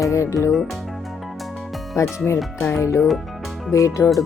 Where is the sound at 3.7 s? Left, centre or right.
Left.